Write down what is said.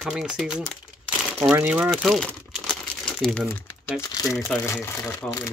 Coming season, or anywhere at all. Even. Let's bring this over here because I can't really.